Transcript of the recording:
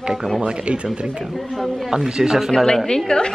Kijk, we hebben allemaal lekker eten en drinken. Annie is even naar de... Drinken.